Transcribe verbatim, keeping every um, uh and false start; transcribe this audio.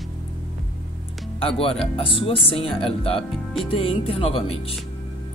Agora, a sua senha L D A P e dê Enter novamente.